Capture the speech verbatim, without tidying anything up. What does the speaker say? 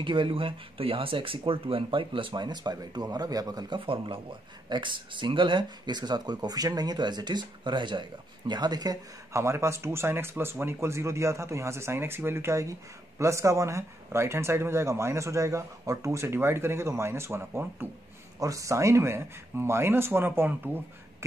की वैल्यू है, तो यहाँ से x equal to n pi plus minus pi by two हमारा व्यापक हल का फॉर्मूला हुआ। एक्स सिंगल है, इसके साथ कोई कोफिशिएंट नहीं है, तो as it is रह जाएगा। यहाँ देखें हमारे पास two sine x plus one equal zero दिया था, तो यहाँ से साइन एक्स की वैल्यू क्या आएगी, प्लस का वन है, right hand side में जाएगा माइनस हो जाएगा, और टू से डिवाइड करेंगे तो minus one upon two, और साइन में minus one upon two.